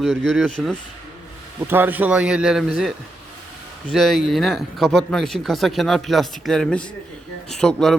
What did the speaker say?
Görüyorsunuz. Bu tahriş olan yerlerimizi güzel yine kapatmak için kasa kenar plastiklerimiz, stoklarımız.